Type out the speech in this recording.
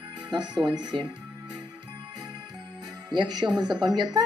на сонці. Якщо ми запам'ятаємо,